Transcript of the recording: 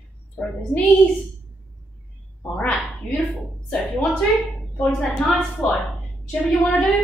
Throw those knees. All right, beautiful. So if you want to, go into that nice flow. Whichever you want to do.